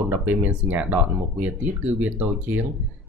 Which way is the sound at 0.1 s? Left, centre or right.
Right.